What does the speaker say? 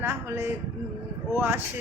না হলে ও আসে।